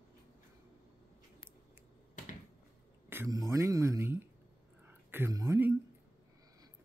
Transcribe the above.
Good morning, Mooney. Good morning.